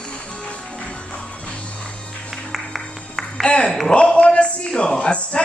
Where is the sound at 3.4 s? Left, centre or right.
Left.